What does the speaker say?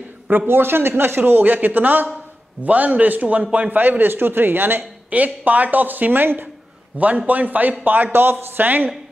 Proportion दिखना शुरू हो गया, कितना, 1:1.5:3, यानी एक part of cement, 1.5 part of sand।